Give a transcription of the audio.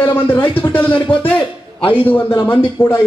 మంది రైతు బిడ్డలు చనిపోతే 500 మందికి కూడా.